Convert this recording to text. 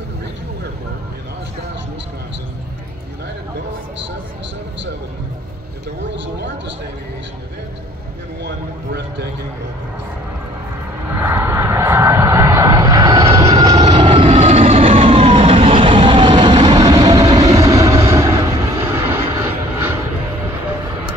Regional Airport in Oshkosh, Wisconsin, United Boeing 777 at the world's largest aviation event in one breathtaking moment.